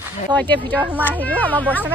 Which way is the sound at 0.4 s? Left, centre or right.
Centre.